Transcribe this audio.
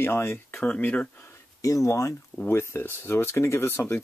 current meter in line with this. So it's going to give us something